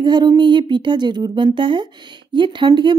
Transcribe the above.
घरों में ये पीठा ज़रूर बनता है। ये ठंड के